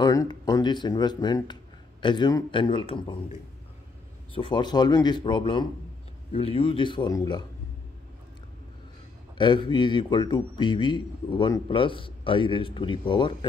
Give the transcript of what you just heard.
Earned on this investment, assume annual compounding. So for solving this problem, we will use this formula. FV is equal to PV 1 plus I raised to the power.